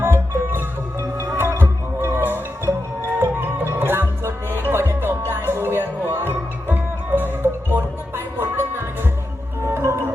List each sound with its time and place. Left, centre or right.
0.0 s music: right